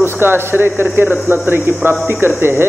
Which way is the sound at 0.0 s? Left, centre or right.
Right.